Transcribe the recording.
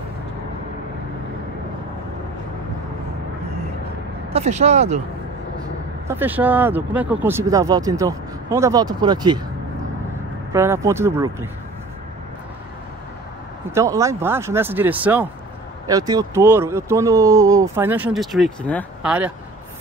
Tá fechado. Tá fechado. Como é que eu consigo dar a volta então? Vamos dar a volta por aqui, para na ponte do Brooklyn. Então lá embaixo, nessa direção, eu tenho o Toro. Eu tô no Financial District, né? A área